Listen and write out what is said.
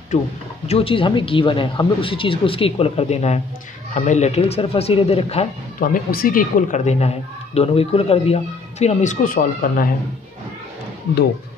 2, जो चीज़ हमें गिवन है हमें उसी चीज़ को उसके इक्वल कर देना है। हमें lateral surface area दे रखा है तो हमें उसी के इक्वल कर देना है, दोनों को इक्वल कर दिया, फिर हमें इसको सॉल्व करना है। 2।